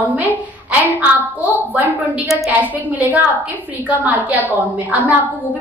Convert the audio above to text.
में एंड आपको 120 का कैशबैक मिलेगा आपके फ्री का माल के अकाउंट में। अब मैं आपको वो भी